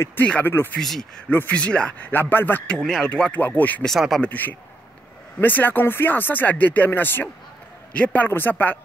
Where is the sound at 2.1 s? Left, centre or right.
Left.